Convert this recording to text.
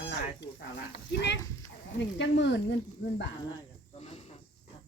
หลายสู่สาวละ กินแน่ จักหมื่นเงินบาทนะ